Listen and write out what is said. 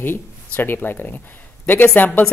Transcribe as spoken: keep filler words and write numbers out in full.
ही study apply करेंगे। देखिए sample.